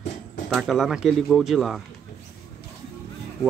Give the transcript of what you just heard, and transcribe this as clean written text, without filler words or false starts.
Taca lá naquele gol de lá. O